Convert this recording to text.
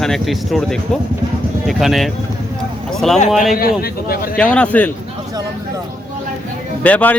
এখানে একটি স্টোর দেখবো। এখানে আসসালামু আলাইকুম, কেমন আছেন? ব্যাপারী।